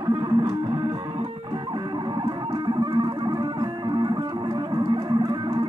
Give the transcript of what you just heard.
(no speech)